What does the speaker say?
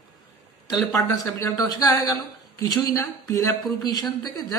তাহলে পার্টনার্স ক্যাপিটালটাও শেখা হয়ে গেল, কিছুই না, পিএল অ্যাপ্রোপ্রিয়েশন থেকে।